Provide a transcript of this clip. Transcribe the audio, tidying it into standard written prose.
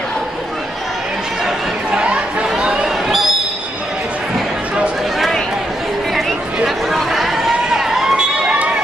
And she's got plenty of time on the.